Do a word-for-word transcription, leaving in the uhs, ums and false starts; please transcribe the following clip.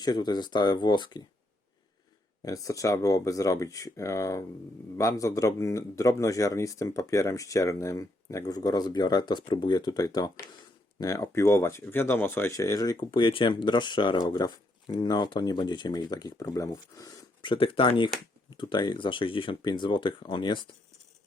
Tutaj zostały włoski. Więc co trzeba byłoby zrobić? E, Bardzo drobn, drobnoziarnistym papierem ściernym. Jak już go rozbiorę, to spróbuję tutaj to e, opiłować. Wiadomo, słuchajcie, jeżeli kupujecie droższy aerograf, no to nie będziecie mieli takich problemów. Przy tych tanich, tutaj za sześćdziesiąt pięć złotych on jest.